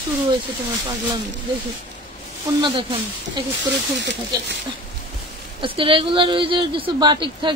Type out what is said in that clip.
শুরু হয়েছে তোমার পাগলামি। দেখি অন্য দেখান, এক এক করে খুলতে থাকেন। আজকে রেগুলার ইউজের কিছু বাটিক থাকবে।